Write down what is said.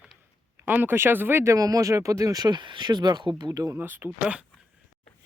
А ну-ка, зараз вийдемо, може, подивимось, що зверху буде у нас тут. А?